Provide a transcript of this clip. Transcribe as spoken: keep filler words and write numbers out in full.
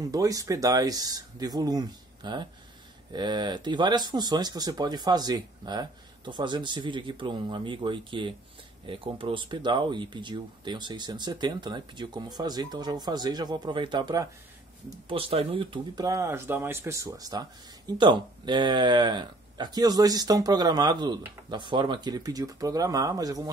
Dois pedais de volume, né? É, tem várias funções que você pode fazer, né? Estou fazendo esse vídeo aqui para um amigo aí que é, comprou os pedal e pediu, tem um seiscentos e setenta, né? Pediu como fazer, então já vou fazer e já vou aproveitar para postar aí no YouTube para ajudar mais pessoas, tá? Então, é, aqui os dois estão programados da forma que ele pediu para programar, mas eu vou